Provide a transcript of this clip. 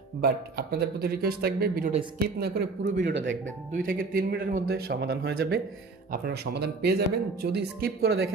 But আপনাদের প্রতি request থাকবে, ভিডিওটা স্কিপ না করে পুরো ভিডিওটা দেখবেন। 2 থেকে 3 মিনিটের মধ্যে সমাধান হয়ে যাবে, আপনারা সমাধান পেয়ে যাবেন। যদি স্কিপ করে দেখেন।